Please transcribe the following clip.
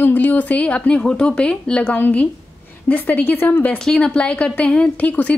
उंगलियों से अपने होठों पे लगाऊंगी। जिस तरीके से हम वैसलीन अप्लाई करते हैं ठीक उसी